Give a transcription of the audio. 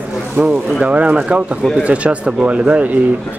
Ну, говоря о нокаутах, вот у тебя часто бывали, да, и